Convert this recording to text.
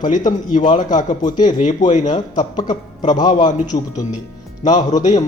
ఫలితం ఇవాళ కాకపోతే రేపు అయినా తప్పక ప్రభావాన్ని చూపుతుంది. నా హృదయం.